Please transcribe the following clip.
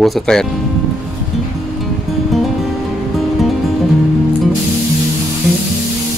State.